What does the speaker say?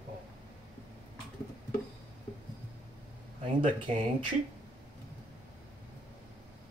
Ó. Ainda quente.